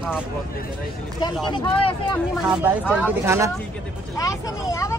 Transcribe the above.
चल के दिखाओ ऐसे, हम नहीं हाँ भाई चल के दिखाना। ऐसे नहीं।